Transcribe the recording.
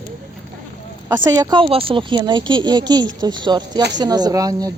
А це яка у вас лохина? Який той сорт? Як це називається? Рання.